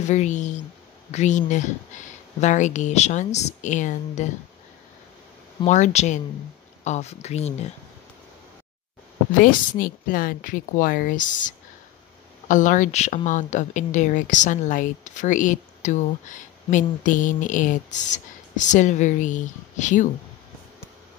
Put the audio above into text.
Silvery green variegations and margin of green. This snake plant requires a large amount of indirect sunlight for it to maintain its silvery hue.